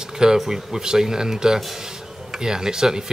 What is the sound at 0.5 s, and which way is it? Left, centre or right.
Speech, centre.